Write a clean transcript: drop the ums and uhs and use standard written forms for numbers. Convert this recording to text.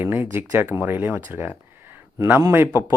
Zigzag முறையிலையும் வச்சுருக்கேன். நம்ம இப்போ.